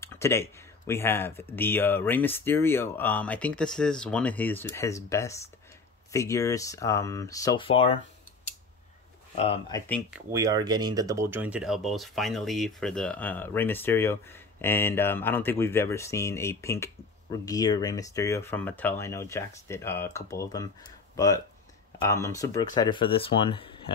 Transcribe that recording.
Today we have the Rey Mysterio. I think this is one of his best figures so far. I think we are getting the double jointed elbows finally for the Rey Mysterio, and I don't think we've ever seen a pink gear Rey Mysterio from Mattel. I know Jakks did a couple of them, but I'm super excited for this one.